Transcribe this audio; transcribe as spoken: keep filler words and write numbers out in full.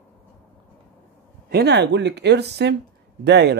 هنا هيقول لك ارسم دايرة.